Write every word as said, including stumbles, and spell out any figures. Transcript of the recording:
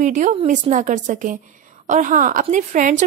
Video miss ना कर सकें। और हाँ, अपने फ्रेंड्स।